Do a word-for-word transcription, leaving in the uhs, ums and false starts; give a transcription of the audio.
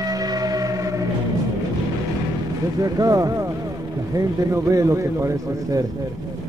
Desde acá, la gente no ve lo que parece ser.